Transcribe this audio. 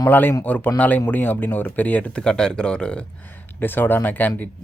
நம்மளாலையும் ஒரு பொண்ணாலையும் முடியும் அப்படின்னு ஒரு பெரிய எடுத்துக்காட்டாக இருக்கிற ஒரு டிசர்வ்டான கேண்டிடேட்.